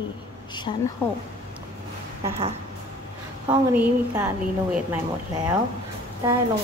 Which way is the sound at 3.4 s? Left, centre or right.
Centre.